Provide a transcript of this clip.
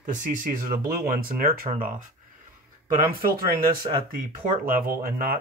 The CCs are the blue ones, and they're turned off. But I'm filtering this at the port level and not